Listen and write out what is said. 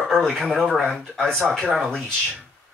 Early coming over, and I saw a kid on a leash.